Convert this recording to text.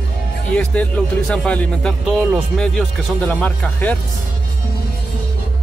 Y este lo utilizan para alimentar todos los medios que son de la marca Hertz.